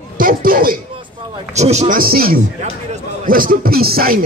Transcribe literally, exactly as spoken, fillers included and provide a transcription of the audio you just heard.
Don't do it. Trishan, I see you. Rest in peace, Simon.